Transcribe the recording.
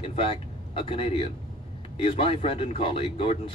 In fact, a Canadian. He is my friend and colleague, Gordon.